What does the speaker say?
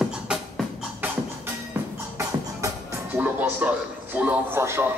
Full up of style, full of fashion.